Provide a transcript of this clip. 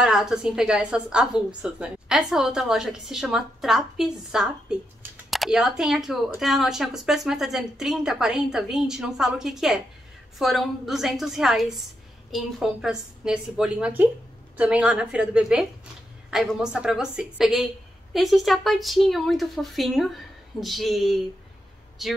Barato, assim, pegar essas avulsas, né? Essa outra loja aqui se chama Trapzap. E ela tem aqui, tem a notinha com os preços, mas tá dizendo 30, 40, 20, não fala o que que é. Foram R$ 200 em compras nesse bolinho aqui, também lá na Feira do Bebê. Aí vou mostrar pra vocês. Peguei esse sapatinho muito fofinho de